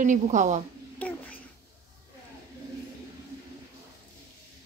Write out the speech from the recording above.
नींबू खाओ आप।